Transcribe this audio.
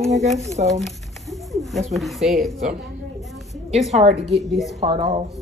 I guess. So that's what he said. So it's hard to get this part off.